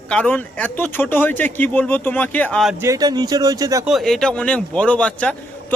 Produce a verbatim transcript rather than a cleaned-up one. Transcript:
কারণ এত ছোট হয়েছে কি বলবো তোমাকে। আর যেটা নিচে রয়েছে দেখো, এটা অনেক বড় বাচ্চা। তো।